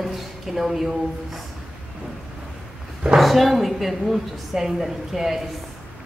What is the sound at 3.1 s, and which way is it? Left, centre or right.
A woman's voice, centre.